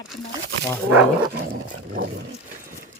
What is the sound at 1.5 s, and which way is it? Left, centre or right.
Dog, right.